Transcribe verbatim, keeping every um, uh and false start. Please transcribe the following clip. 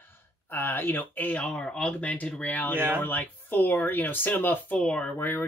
Uh, you know, A R, augmented reality, Yeah. or like four, you know, Cinema four, where we're